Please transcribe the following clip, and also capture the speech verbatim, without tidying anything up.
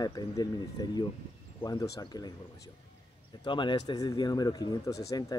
Depende del ministerio cuando saque la información. De todas maneras, este es el día número quinientos sesenta.